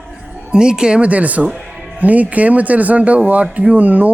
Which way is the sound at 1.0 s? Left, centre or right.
Right.